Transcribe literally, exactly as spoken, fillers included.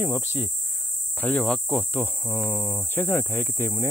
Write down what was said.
없이 달려왔고 또 어, 최선을 다했기 때문에.